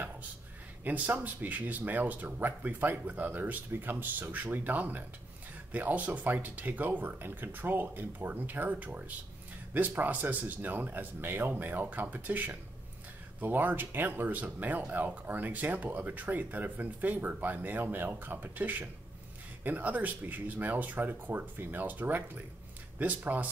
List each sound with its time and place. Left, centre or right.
0.8 s speech: right